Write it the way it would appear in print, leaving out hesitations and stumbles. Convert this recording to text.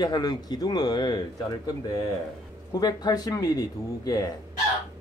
하는 기둥을 자를 건데 980mm 2개.